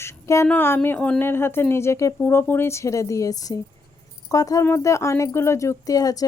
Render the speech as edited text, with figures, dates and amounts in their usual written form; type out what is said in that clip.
কেন আমি অন্যের হাতে নিজেকে পুরোপুরি ছেড়ে দিয়েছি? কথার মধ্যে অনেকগুলো যুক্তি আছে।